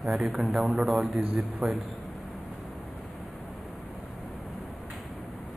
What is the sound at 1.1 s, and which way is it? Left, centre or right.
Speech, right.